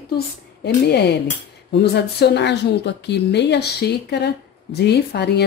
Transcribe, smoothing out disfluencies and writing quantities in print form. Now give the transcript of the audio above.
ml. Vamos adicionar junto aqui meia xícara de farinha.